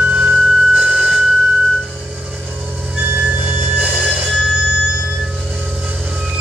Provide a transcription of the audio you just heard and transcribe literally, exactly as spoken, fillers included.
(no speech)